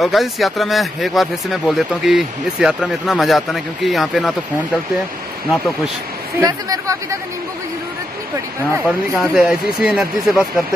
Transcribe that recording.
और गाइस इस यात्रा में एक बार फिर से मैं बोल देता हूँ कि इस यात्रा में इतना मजा आता है ना, क्योंकि यहाँ पे ना तो फोन चलते हैं ना तो कुछ। वैसे मेरे को अभी तक नींबू की जरूरत नहीं पड़ी, हाँ, पड़नी कहाँ से, ऐसी इसी एनर्जी से बस करते।